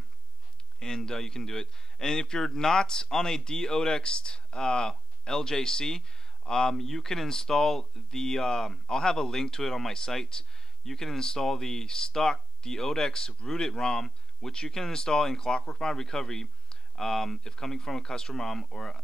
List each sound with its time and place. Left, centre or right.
0.7 s speech: centre